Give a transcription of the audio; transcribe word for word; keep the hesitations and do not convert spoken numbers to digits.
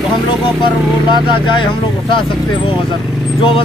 हम लोगों पर वो लादा जाए, हम लोग उठा सकते वो वज़न जो।